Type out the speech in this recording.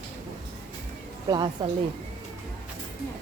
ปลาสลิด